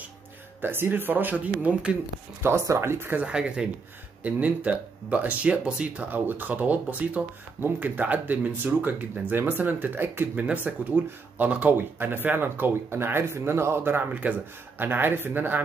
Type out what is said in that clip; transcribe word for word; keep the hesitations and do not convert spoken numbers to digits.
تأثير الفراشة دي ممكن تأثر عليك في كذا حاجة تاني، ان انت بأشياء بسيطة أو خطوات بسيطة ممكن تعدل من سلوكك جدا، زي مثلا تتأكد من نفسك وتقول أنا قوي، أنا فعلا قوي، أنا عارف ان أنا أقدر اعمل كذا، أنا عارف ان أنا اعمل.